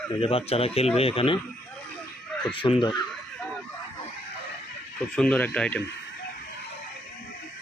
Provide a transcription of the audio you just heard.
এই যে বাচ্চারা খেলবে এখানে, খুব সুন্দর, খুব সুন্দর একটা আইটেম।